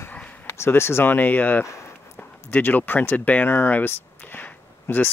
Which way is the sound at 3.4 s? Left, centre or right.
Left.